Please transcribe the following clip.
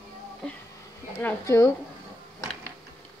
Lần trước.